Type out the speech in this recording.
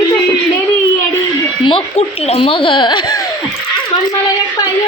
मग कुठलं मग? पण मला एक पाहिजे.